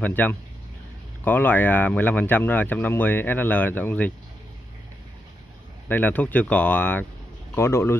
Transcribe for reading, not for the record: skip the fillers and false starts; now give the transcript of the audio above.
Có loại 15% đó là 150 SL dạng dịch. Đây là thuốc trừ cỏ có độ lưu.